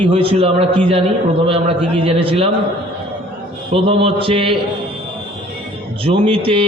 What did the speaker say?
হয়েছিল আমরা কি জানি? প্রথমে আমরা কি কি জেনেছিলাম? প্রথম হচ্ছে জমিতে।